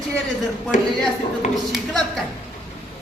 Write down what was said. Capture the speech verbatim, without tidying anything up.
चेहरे जर पडलेले असतील तर तुम्ही शिकलात काय?